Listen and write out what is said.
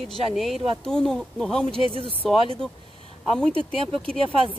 Rio de Janeiro, atuo no ramo de resíduo sólido. Há muito tempo eu queria fazer.